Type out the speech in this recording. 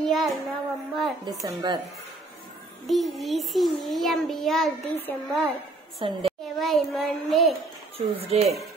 November. December. DECEMBR December. Sunday. Y Monday. Tuesday.